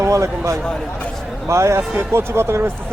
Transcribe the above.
আসসালামু আলাইকুম ভাই। ভাই আজকে কচু কত করে বেচতেছেন?